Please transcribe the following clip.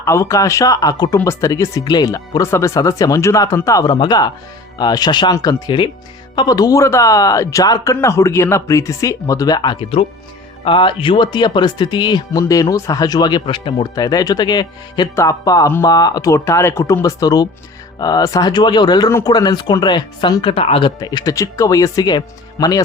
ಅವಕಾಶ ಆ ಕುಟುಂಬಸ್ಥರಿಗೆ ಸಿಗಲೇ ಇಲ್ಲ. ಪುರಸಭೆ ಸದಸ್ಯ ಮಂಜುನಾಥ್ ಅಂತ ಅವರ ಮಗ ಶಶಾಂಕ್ ಅಂತ ಹೇಳಿ ಪಾಪ ದೂರದ ಜಾರ್ಖಂಡ್ನ ಹುಡುಗಿಯನ್ನ ಪ್ರೀತಿಸಿ ಮದುವೆ ಆಗಿದ್ರು. ಆ ಯುವತಿಯ ಪರಿಸ್ಥಿತಿ ಮುಂದೇನು ಸಹಜವಾಗಿ ಪ್ರಶ್ನೆ ಮೂಡ್ತಾ ಇದೆ. ಜೊತೆಗೆ ಹೆತ್ತ ಅಪ್ಪ ಅಮ್ಮ ಅಥವಾ ಒಟ್ಟಾರೆ ಕುಟುಂಬಸ್ಥರು ಸಹಜವಾಗಿ ಅವರೆಲ್ಲರನ್ನೂ ಕೂಡ ನೆನೆಸ್ಕೊಂಡ್ರೆ ಸಂಕಟ ಆಗತ್ತೆ. ಇಷ್ಟು ಚಿಕ್ಕ ವಯಸ್ಸಿಗೆ ಮನೆಯ.